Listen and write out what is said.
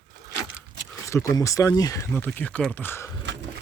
В такому стані, на таких картах.